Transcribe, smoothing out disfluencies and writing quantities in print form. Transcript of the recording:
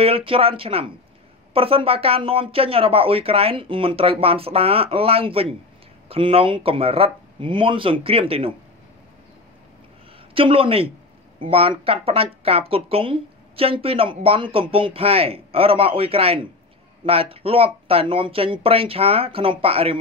ពេលច្រើនឆ្នាំ ប្រសិនបើការនាំចេញរបស់អ៊ុយក្រែនមិនត្រូវបានស្ដារឡើងវិញក្នុងកម្រិតមុនសង្គ្រាមទេនោះ។ ជម្លោះនេះបានកាត់ផ្តាច់ការផ្គត់ផ្គង់ចេញពីតំបន់កំពង់ផែរបស់អ៊ុយក្រែន ដែលធ្លាប់តែនាំចេញប្រេងឆាក្នុងបរិ